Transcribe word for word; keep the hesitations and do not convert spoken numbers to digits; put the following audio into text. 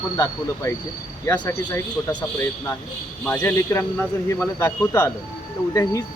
पण दाखवलं पाहिजे, यासाठीचा एक छोटासा प्रयत्न आहे. माझ्या लेकरांना जर हे मला दाखवता आलं तर उद्या ही.